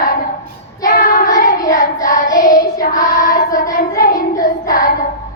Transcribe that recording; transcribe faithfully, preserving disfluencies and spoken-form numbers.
त्या अमरवीरांचा देश हा स्वतंत्र हिंदुस्थान.